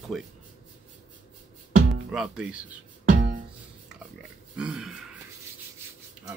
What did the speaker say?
Quick. Raw Thesis. All right. All